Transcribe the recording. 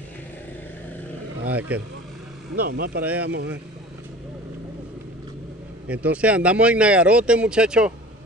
Ah, que no, más para allá vamos a ver. Entonces andamos en Nagarote, muchachos.